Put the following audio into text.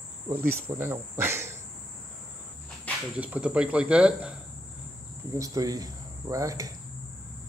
Or at least for now. So just put the bike like that against the rack.